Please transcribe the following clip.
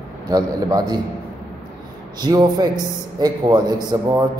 يلا اللي بعديه، g of x equal x power.